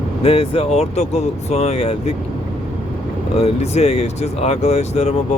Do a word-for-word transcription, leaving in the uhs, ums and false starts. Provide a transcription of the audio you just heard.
Neyse, ortaokul sona geldik. Ee, liseye geçeceğiz. Arkadaşlarıma.